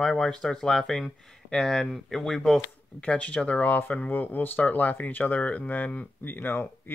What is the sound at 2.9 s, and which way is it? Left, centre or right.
Speech, left.